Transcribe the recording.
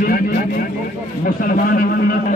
مسلمانن کُنتھ۔